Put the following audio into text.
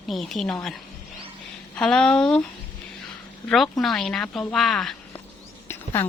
นี่ที่นอน ฮัลโหล รกหน่อยนะ เพราะว่า ฝั่ง